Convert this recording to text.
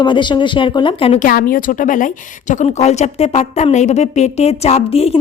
তোমাদের সঙ্গে শেয়ার করলাম, কেন কি আমিও ছোটোবেলায় যখন কল চাপতে পারতাম না, এইভাবে পেটে চাপ দিয়ে।